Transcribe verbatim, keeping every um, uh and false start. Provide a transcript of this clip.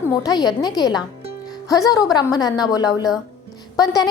मोठा यज्ञ केला, हजारो ब्राह्मणांना बोलावलं, पण त्याने.